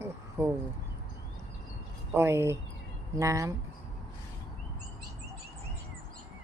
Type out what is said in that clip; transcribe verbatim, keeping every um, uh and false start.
โอ้โห ปล่อย น้ำ